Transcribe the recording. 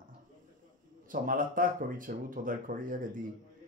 Insomma, l'attacco ricevuto dal Corriere di